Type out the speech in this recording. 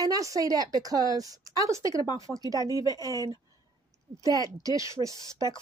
And I say that because I was thinking about Funky Dineva and that disrespect.